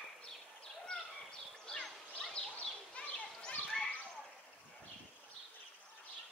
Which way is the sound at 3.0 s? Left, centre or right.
Left.